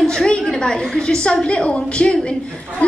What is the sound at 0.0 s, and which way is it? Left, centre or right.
A woman's voice, centre.